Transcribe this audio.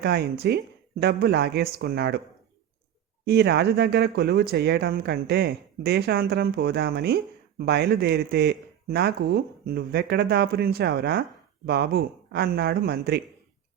లకాయించి డబ్బు లాగేసుకున్నాడు. ఈ రాజు దగ్గర కొలువు చెయ్యటం కంటే దేశాంతరం పోదామని బయలుదేరితే నాకు నువ్వెక్కడ దాపురించావురా బాబు అన్నాడు మంత్రి.